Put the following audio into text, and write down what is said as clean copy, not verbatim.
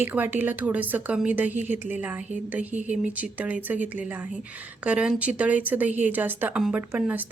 एक वाटीला थोडंसं कमी दही घेतलेलं आहे. दही हे मी चितळेचं घेतलेलं आहे, कारण चितळेचं दही हे जास्त आंबट पण नसतं.